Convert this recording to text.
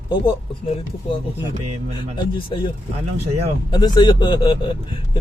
Opo, narito po ako. Sabihin mo naman. Andiyan sa'yo. Anong sayaw? Ano sa'yo?